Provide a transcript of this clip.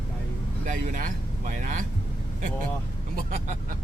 ได้อยู่นะ ไหวนะ บ่